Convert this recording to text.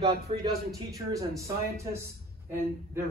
Got 3 dozen teachers and scientists, and they're